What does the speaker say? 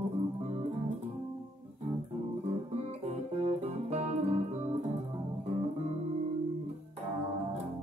(no speech)